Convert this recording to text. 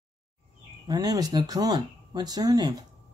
My name is Nikon. What's your name?